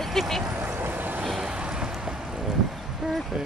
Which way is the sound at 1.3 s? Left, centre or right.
Centre.